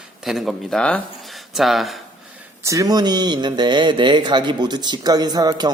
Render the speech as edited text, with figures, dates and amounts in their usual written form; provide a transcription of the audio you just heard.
되는 겁니다. 자, 질문이 있는데 네 각이 모두 직각인 사각형.